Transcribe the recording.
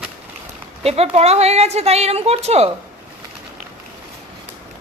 Paper পড়া হয়ে গেছে তাই এরম করছো?